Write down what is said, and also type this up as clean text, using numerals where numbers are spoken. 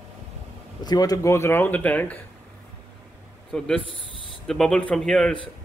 The sea water goes around the tank. So the bubble from here is